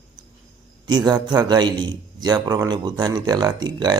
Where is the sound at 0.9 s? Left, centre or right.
Centre.